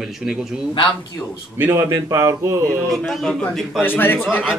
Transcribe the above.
मैले सुनेको छु। नाम के हो उसको? मिनोवा मेन पावरको।